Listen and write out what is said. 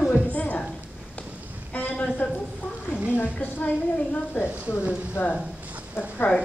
To work it out. And I thought, well, fine, you know, because I really love that sort of approach.